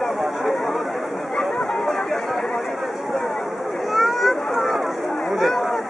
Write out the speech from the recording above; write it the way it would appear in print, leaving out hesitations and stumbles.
Unde?